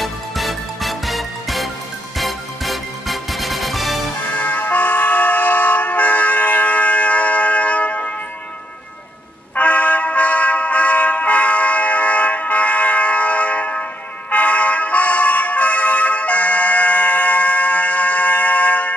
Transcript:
(no speech)